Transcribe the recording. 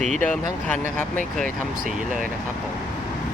สีเดิมทั้งคันนะครับ ไม่เคยทำสีเลยนะครับผม